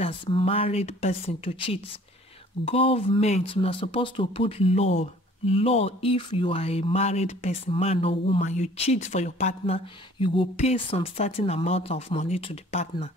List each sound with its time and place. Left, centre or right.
0.0 s speech: centre